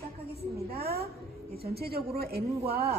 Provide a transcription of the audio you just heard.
시작하겠습니다. 예, 전체적으로 N과